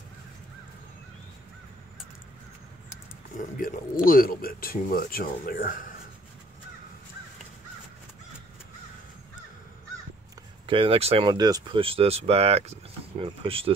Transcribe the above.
I'm getting a little bit too much on there. Okay, the next thing I'm going to do is push this back. I'm going to push this.